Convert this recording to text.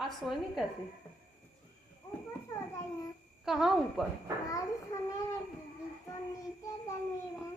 आज सोएंगे कैसे? ऊपर सो जाएंगे। कहाँ ऊपर? बारिश होने लगेगी तो नीचे गर्मी में।